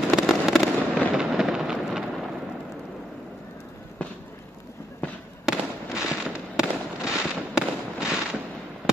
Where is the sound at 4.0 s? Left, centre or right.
Centre.